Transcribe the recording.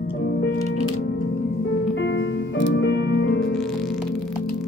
(no speech)